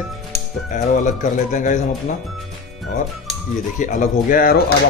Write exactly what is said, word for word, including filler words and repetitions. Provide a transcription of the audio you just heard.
तो एरो अलग कर लेते हैं गाइस हम अपना, और ये देखिए अलग हो गया एरो। अब।